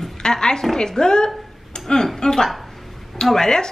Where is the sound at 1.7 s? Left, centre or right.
Left.